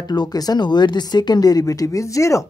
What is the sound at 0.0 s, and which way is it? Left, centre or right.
Speech, left.